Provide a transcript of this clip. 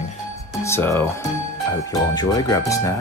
So I hope you all enjoy. Grab a snack.